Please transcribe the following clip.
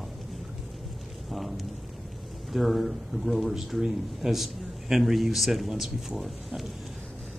They're a grower's dream, as Henry, you said once before.